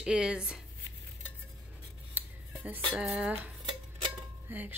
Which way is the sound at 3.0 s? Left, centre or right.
Centre.